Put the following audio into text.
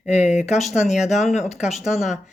Kasztan jadalny od kasztana.